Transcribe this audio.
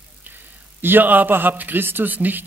Ihr aber habt Christus nicht